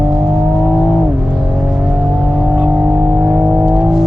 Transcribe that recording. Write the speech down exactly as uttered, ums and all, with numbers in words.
(no speech)